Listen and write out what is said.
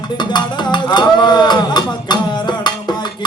நம்ம காரணமாக்கி.